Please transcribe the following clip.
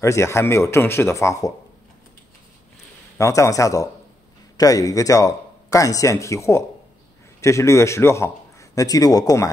而且还没有正式的发货。然后再往下走，这儿有一个叫干线提货，这是6月16号，那距离我购买。